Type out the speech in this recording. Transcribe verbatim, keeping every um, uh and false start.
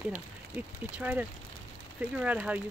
You know, you, you try to figure out how you